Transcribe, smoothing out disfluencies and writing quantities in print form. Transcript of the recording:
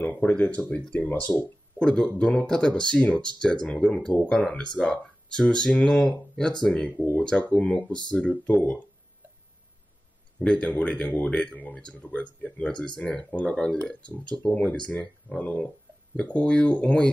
これでちょっと行ってみましょう。これどの、例えば C のちっちゃいやつもどれも透過なんですが、中心のやつにこう着目すると、0.5、0.5、0.5の位置のところのやつですね。こんな感じで。ちょっと重いですね。で、こういう重い